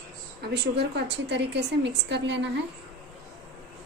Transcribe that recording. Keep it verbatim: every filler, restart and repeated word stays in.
अभी शुगर को अच्छी तरीके से मिक्स कर लेना है।